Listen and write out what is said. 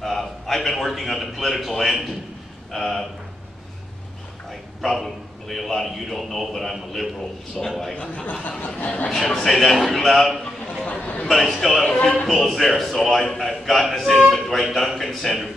I've been working on the political end. I probably a lot of you don't know, but I'm a liberal, so I shouldn't say that too loud. But I still have a few pulls there. So I've gotten us in with Dwight Duncan, Sandra.